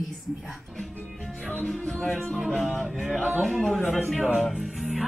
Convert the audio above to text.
있습니다. 수고하셨습니다. 예, 아, 너무너무 잘했습니다.